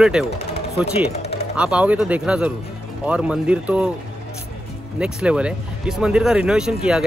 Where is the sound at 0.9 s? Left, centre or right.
Left.